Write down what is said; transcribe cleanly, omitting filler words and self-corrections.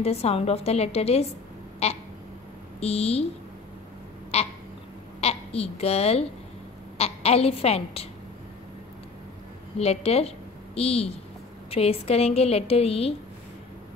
The sound of the letter is A, E, A, A, eagle, A, elephant. Letter E. Trace करेंगे letter E.